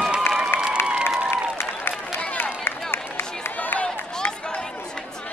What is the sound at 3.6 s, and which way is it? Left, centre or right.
Run, left.